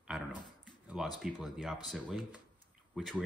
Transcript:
I don't know. Lots of people are the opposite way. Which way?